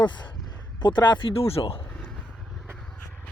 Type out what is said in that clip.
Potrafi dużo.